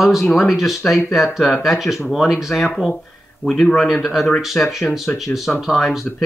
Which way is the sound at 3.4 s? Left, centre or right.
Left.